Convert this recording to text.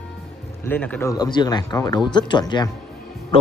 Lên là cái đường âm dương này, các bác phải đấu rất chuẩn cho em.